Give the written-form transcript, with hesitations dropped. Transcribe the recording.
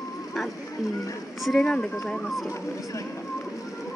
あ、うん、連れなんでございますけどもですね。